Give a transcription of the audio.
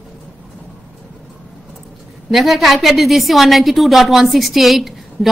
দেখো, একটা IP address দিচ্ছি 192.168.